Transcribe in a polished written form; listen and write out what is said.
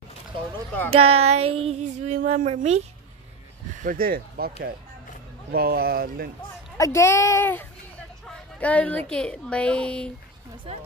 Guys, remember me? Right there, bobcat. Well, lynx. Again. Guys, look at my. What's that?